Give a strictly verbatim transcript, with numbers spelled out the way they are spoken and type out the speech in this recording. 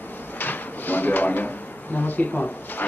You wanna do that one again? No, let's keep going.